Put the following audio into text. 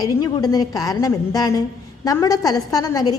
കഴിഞ്ഞുകൂടുന്നതിന് കാരണം എന്താണ്? നമ്മുടെ തലസ്ഥാന നഗരി.